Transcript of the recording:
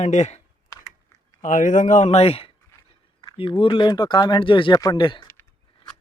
అండి, ఆ విధంగా ఉన్నాయి. ఈ ఊర్లో ఏంటో కామెంట్ చేసి చెప్పండి.